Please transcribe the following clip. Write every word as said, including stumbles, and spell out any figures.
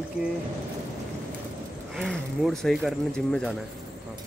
के मूड सही करने जिम में जाना है। हाँ।